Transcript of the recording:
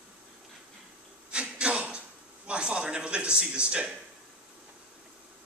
Thank God, my father never lived to see this day.